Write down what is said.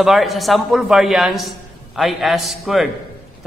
Sa sample variance ay S squared.